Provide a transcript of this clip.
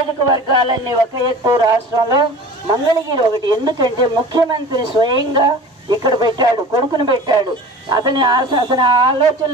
నియోజకవర్గాలన్నీ ఒక ఎత్తు, రాష్ట్రంలో మంగళగిరి ఒకటి. ఎందుకంటే ముఖ్యమంత్రి స్వయంగా ఇక్కడ పెట్టాడు, కొడుకును పెట్టాడు. అతని ఆలోచన.